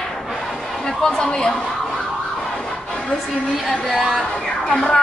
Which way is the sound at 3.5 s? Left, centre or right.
Centre.